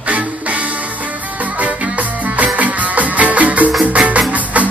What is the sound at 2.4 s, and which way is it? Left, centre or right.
Music, right.